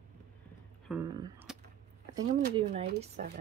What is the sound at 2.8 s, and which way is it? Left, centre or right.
Speech, right.